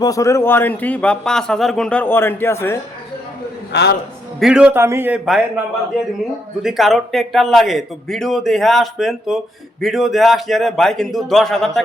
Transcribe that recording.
বছরের ওয়ারেন্টি বা 5000 ঘন্টার ওয়ারেন্টি আছে। আর ভিডিওতে আমি এই ভাইয়ের নাম্বার দিয়ে দিব, যদি কারোর ট্রেক্টর লাগে তো ভিডিও দেখে আসবেন। তো ভিডিও দেখে আসলে আরে ভাই কিন্তু 10,000 টাকা।